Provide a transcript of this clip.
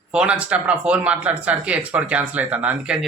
Phone వచ్చేటప్పుడు ఆ phone మాట్లాడేసరికి export cancel అవుతుంది. అందుకని.